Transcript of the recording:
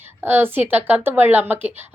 సీతాకాంత్ వాళ్ళ అమ్మకి.